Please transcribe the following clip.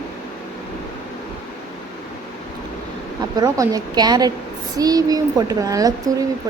அப்புறம் கொஞ்சம் கேரட் சீவியும் போட்டுக்கலாம், நல்லா துருவி.